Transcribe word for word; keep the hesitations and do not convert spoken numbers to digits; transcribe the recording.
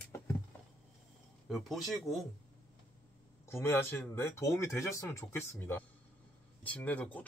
보시고 구매하시는데 도움이 되셨으면 좋겠습니다. 침대도.